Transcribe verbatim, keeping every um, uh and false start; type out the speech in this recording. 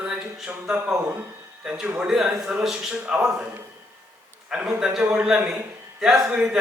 करण्याची क्षमता पाहून त्यांचे वडील आणि सर्व शिक्षक अवाक झाले आणि मग त्यांच्या वडिलांनी त्याच वेळी.